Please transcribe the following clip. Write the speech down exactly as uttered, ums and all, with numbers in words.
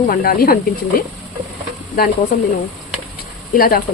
వండాలి అనిపించింది. దానికోసం నేను ఇలా చేస్తాను.